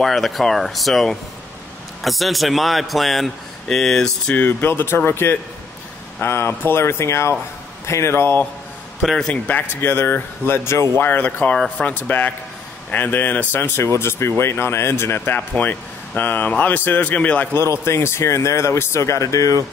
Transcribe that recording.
Wire the car. So essentially my plan is to build the Turbokit, pull everything out, paint it all, put everything back together, let Joe wire the car front to back, and then essentially we'll just be waiting on an engine at that point. Obviously there's gonna be like little things here and there that we still gotta do.